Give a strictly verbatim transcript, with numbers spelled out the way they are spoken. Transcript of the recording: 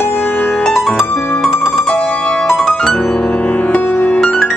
(no speech)